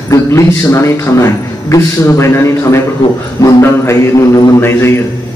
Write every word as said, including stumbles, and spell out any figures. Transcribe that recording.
गोग्लैसोनानै थानाय, गोसो बायनानै थानायफोरखौ मोनदां हायो, नुनो मोननाय जायो।